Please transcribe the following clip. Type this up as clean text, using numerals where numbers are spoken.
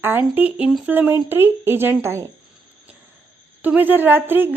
Anti inflammatory agent आहे. तुम्ही जर रात्री